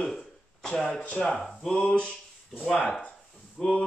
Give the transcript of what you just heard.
Cha, cha, gauche, droite, gauche.